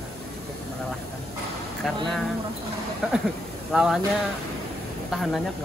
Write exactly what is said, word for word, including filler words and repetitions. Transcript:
Cukup melelahkan karena lawannya pertahanannya.